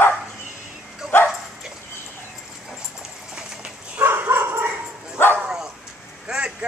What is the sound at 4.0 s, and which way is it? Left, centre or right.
Dog, right.